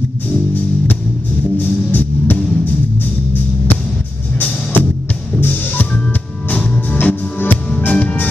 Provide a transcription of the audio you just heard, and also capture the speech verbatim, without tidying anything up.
(no speech)